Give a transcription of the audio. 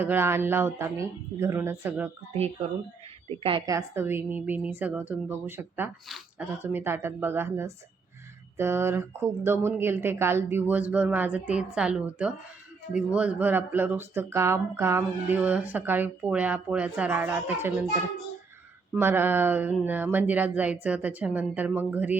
सगळं आणला होता मी घरूनच सगळं हे करून. ते काय काय असतं वेणी बिणी सगळं तुम्ही बघू शकता. आता तुम्ही ताटात बघालच. तर खूप दमून गेलते काल दिवसभर, माझं तेच चालू होतं दिवसभर आपलं रोजचं काम काम. दिवस सकाळी पोळ्या, पोळ्याचा राडा, त्याच्यानंतर मंदिरात जायचं, त्याच्यानंतर मग घरी.